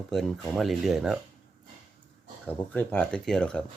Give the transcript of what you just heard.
เพิ่นเข้ามาเรื่อยๆเนาะ ก็บ่เคยพลาดจักเทื่อดอกครับ